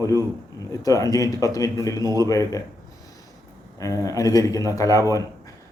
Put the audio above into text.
ഒരു ഇത്ര 5 മിനിറ്റ് 10 മിനിറ്റിനുള്ളിൽ 100 പേരൊക്കെ അനുകരിക്കുന്ന കലാഭവൻ.